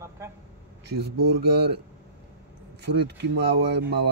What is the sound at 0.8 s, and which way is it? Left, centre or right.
Speech, right.